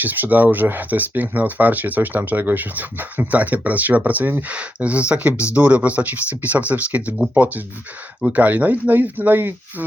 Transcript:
Się sprzedało, że to jest piękne otwarcie, coś tam czegoś, tania praca, siła pracy. To jest takie bzdury, po prostu ci wszyscy pisowcy wszystkie głupoty łykali. No i.